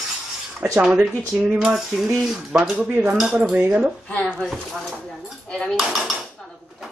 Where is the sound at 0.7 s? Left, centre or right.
Centre.